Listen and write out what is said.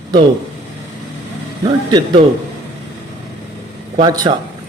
3နော်1 3ခွာ6။